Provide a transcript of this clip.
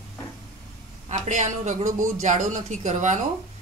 આપણે આનો રગડો બહુ જાડો નથી કરવાનો.